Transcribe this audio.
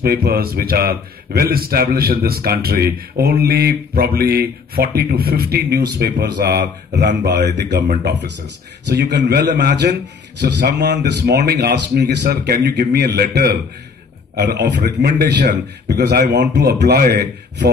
Newspapers which are well established in this country, only probably 40 to 50 newspapers are run by the government offices. So you can well imagine. So someone this morning asked me, "Sir, can you give me a letter of recommendation because I want to apply for